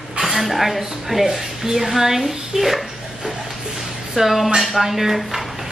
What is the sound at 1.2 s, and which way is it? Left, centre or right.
Speech, centre.